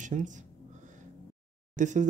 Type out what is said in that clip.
This is